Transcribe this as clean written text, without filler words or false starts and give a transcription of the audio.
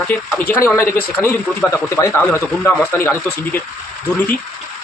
থাকে, আপনি যেখানেই অন্যায় দেখবেন সেখানেই যদি প্রতিবাদটা করতে পারেন, তাহলে হয়তো গুন্ডা, মস্তানি, রাজত্ব, সিন্ডিকেট, দুর্নীতি।